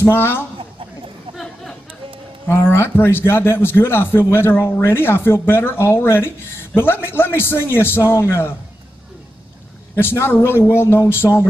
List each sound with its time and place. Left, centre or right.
0.0 s a man's voice: left
1.3 s chatter: centre
2.5 s a man's voice: left
9.9 s a man's voice: left